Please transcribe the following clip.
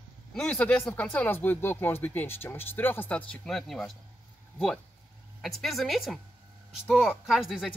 Ну и, соответственно, в конце у нас будет блок, может быть, меньше, чем из четырех остаточек, но это не важно. Вот. А теперь заметим, что каждый из этих